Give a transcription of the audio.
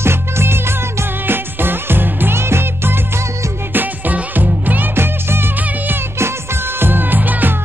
मिलाना ऐसा मेरी पसंद जैसा, बेदिल शहर ये कैसा क्या।